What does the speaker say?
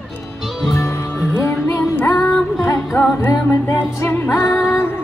예민한 발걸음을 뗐지만.